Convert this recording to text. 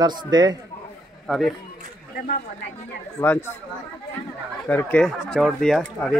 Father's Day, अभी lunch करके छोड़ दिया अभी।